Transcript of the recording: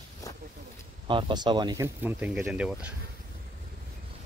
Арпа сабан екен, 1000 теңгеден деп отыр.